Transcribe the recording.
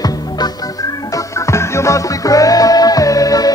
You must be crazy.